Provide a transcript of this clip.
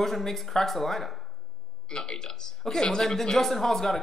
Cracks the lineup. No, he does. Okay, well then Justin Hall's got to.